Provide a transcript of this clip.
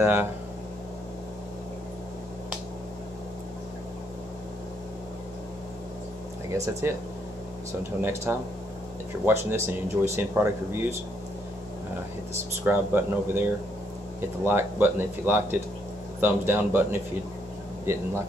I guess that's it. So until next time, if you're watching this and you enjoy seeing product reviews, hit the subscribe button over there, hit the like button if you liked it, thumbs down button if you didn't like.